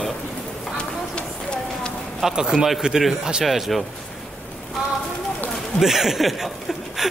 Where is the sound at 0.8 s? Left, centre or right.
Left.